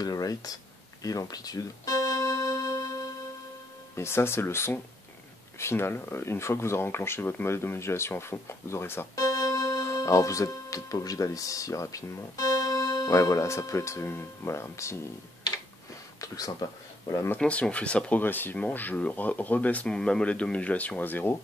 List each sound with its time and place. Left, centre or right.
0.0 s speech: left
1.0 s keyboard: left
3.9 s speech: left
9.1 s keyboard: left
10.0 s speech: left
16.2 s speech: left
17.4 s speech: left
18.2 s speech: left
19.9 s speech: centre; by 21.4 s left